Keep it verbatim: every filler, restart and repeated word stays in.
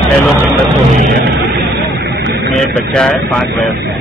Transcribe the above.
छह लोग की मृत्यु हुई है, इसमें एक बच्चा है, पांच वयस्क हैं।